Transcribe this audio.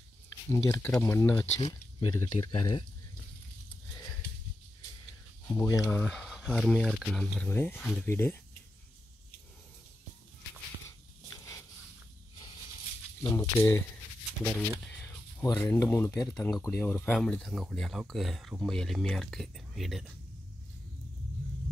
இங்கே இருக்கிற மண்ணை வச்சு வீடு கட்டியிருக்காரு. ரொம்பவே அருமையாக இருக்குது நண்பர்களே இந்த வீடு. நமக்கு பாருங்க, ஒரு 2-3 பேர் தங்கக்கூடிய, ஒரு ஃபேமிலி தங்கக்கூடிய அளவுக்கு ரொம்ப எளிமையாக இருக்குது வீடு.